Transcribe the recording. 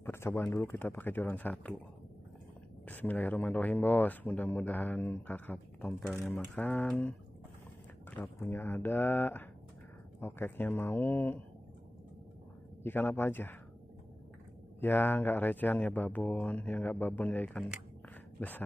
Percobaan dulu kita pakai joran satu. Bismillahirrahmanirrahim bos. Mudah-mudahan kakap tompelnya makan, kerapunya ada, okeknya mau. Ikan apa aja ya, nggak recehan ya babon, ya nggak babon ya ikan besar.